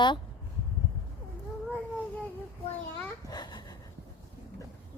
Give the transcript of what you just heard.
누가 살려줄 거야?